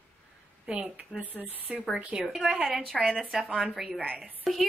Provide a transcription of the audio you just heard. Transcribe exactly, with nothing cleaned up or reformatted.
I think this is super cute. Go ahead and try this stuff on for you guys. Here.